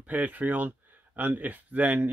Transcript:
Patreon, and if then